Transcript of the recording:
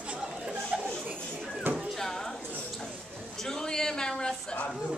Good job. Julian Manresa.